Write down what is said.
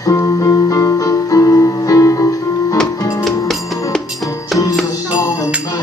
Jesus on the.